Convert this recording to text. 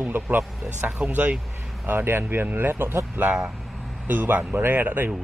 Độc lập, sạc không dây, đèn viền led nội thất là từ bản Pre đã đầy đủ.